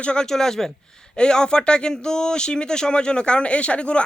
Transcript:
সকাল চলে আসবেন। এই অফারটা কিন্তু সীমিত সময়ের জন্য, কারণ এই শাড়িগুলো।